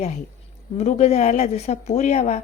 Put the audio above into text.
आहे. मृगजळाला जसा पूर यावा.